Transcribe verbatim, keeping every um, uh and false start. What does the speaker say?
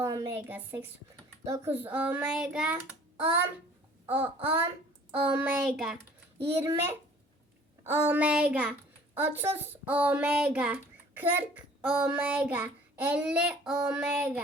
Omega, sekiz, dokuz omega, on, o, on omega, yirmi omega, otuz omega, kırk omega, elli omega.